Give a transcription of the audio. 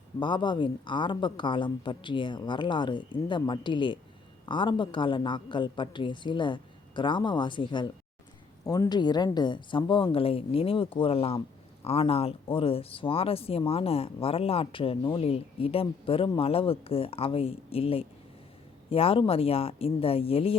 பாபாவின் ஆரம்ப காலம் பற்றிய வரலாறு இந்த மட்டிலே. ஆரம்பகால நாட்கள் பற்றி சில கிராமவாசிகள் ஒன்றிரண்டு சம்பவங்களை நினைவு கூரலாம். ஆனால் ஒரு சுவாரஸ்யமான வரலாற்று நூலில் இடம் பெறுமளவுக்கு அவை இல்லை. யாருமறியா இந்த எளிய.